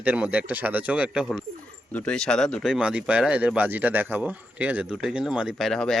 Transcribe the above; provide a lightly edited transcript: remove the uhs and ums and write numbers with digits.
এদের মধ্যে একটা সাদা চোখ, একটা হলুদ, দুটোই সাদা, দুটোই মাদি পায়রা। এদের বাজিটা দেখাবো, ঠিক আছে? দুটোই কিন্তু মাদি পায়রা হবে।